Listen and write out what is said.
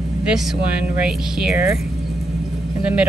This one right here in the middle.